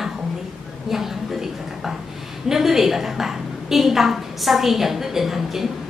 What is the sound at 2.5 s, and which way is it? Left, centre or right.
A woman's voice, centre.